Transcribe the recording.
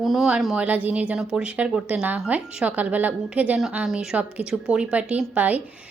কোনো আর ময়লা জিনিস যেন পরিষ্কার করতে না হয়, সকালবেলা উঠে যেন আমি সব কিছু পরিপাটি পাই।